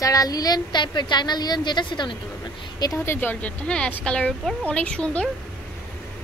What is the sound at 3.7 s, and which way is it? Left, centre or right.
Speech, centre.